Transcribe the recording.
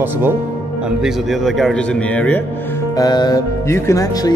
Possible, and these are the other garages in the area. You can actually